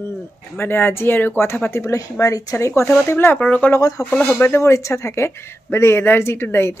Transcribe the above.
মানে আজি আৰু কথা পাতিবলৈ সিমান ইচ্ছা নাই। কথা পাতিবলৈ আপোনালোকৰ লগত সকলো সময়তে মোৰ ইচ্ছা থাকে, মানে এনাৰ্জিটো নাই।